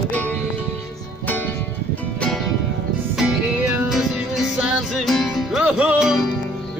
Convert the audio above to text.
Go home.